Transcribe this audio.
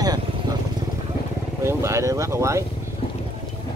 Nguyên bệ này rất là quái.